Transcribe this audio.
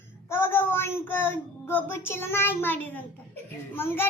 ಅವಾಗ ಒಂದ್ ಗೊಬ್ಬರ ಚೀಲ ನಾಯಿ ಮಾಡಿದಂತ. ಮಂಗ.